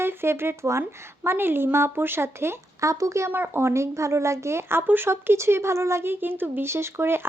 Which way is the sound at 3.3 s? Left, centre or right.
Right.